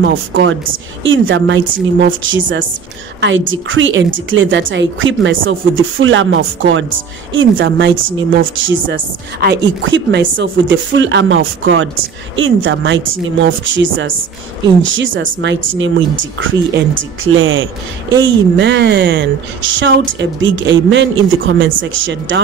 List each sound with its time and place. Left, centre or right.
0.0 s a woman's voice: right
3.2 s a woman's voice: right